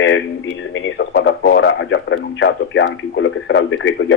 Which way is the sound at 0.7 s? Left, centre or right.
Left.